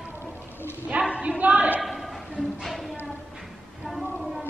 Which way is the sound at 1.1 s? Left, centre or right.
Right.